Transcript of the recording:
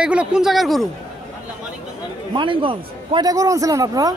এগুলো কোন জায়গার গরু? মানিকগঞ্জ। কয়টা গরু আনছিলেন আপনারা?